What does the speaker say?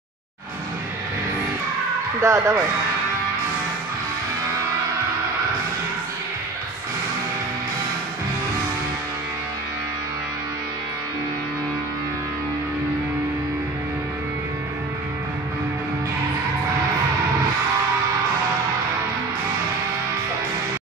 Да, давай.